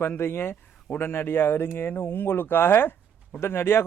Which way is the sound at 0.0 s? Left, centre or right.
Left.